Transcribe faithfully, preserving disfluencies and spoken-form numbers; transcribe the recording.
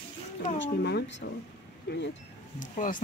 Может, мне мама писала? Ну, нет. Классно.